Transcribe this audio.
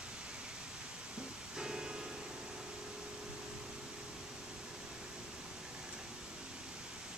(no speech)